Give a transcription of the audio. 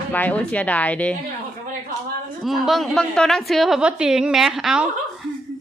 ไปโอ้เสียดายเด้ เบิ่งตัวหนังสือเพิ่นบ่ติงแหมเอา